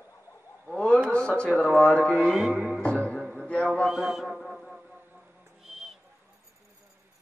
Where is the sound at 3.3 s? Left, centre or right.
Centre.